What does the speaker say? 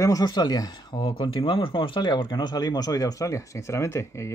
Vemos Australia, o continuamos con Australia, porque no salimos hoy de Australia, sinceramente. Y